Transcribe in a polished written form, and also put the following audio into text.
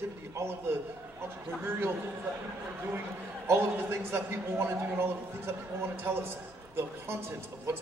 All of the entrepreneurial things that people are doing, all of the things that people want to do, and all of the things that people want to tell us. The content of what's